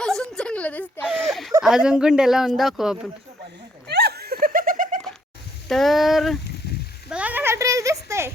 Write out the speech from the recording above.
अजून चांगलं दिसतंय. अजून गुंड्या लावून दाखवू आपण तर. बघा कसा ड्रेस दिसतोय.